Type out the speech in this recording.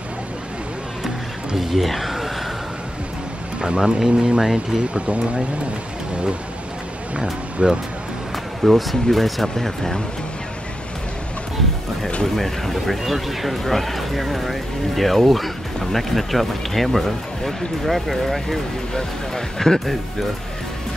Yeah. My mom, Amy, and my auntie April don't like her. So, yeah, we'll see you guys up there, fam. Okay, we met on the bridge. We're just gonna drop the camera right here. No, I'm not gonna drop my camera. Well, if you can drop it right here, would be the best spot. No.